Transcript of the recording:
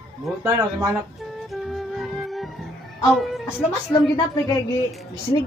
Buta na si manak. Aw, aslam-aslam gid na pre kay gi sinig.